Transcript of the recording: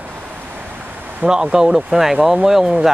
Nọ câu đục cái này có mỗi ông già.